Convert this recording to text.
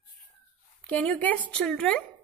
Can you guess, children?